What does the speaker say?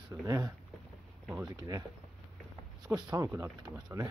すよね。この時期ね。少し寒くなってきましたね。